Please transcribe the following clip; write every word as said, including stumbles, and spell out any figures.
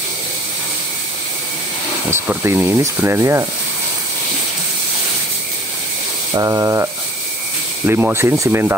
Nah, seperti ini. Ini sebenarnya uh, limosin simental.